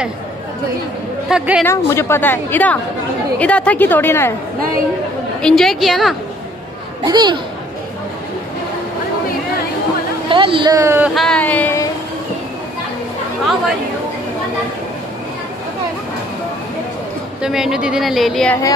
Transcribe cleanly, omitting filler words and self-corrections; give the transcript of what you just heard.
थक गए ना, मुझे पता है। इधर थकी थोड़ी ना है, नहीं एंजॉय किया ना दीदी। Hello hi, how are you? तो मेनू दीदी ने ले लिया है।